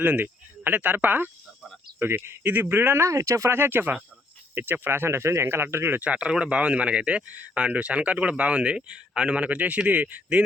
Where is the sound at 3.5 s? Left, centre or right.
Right.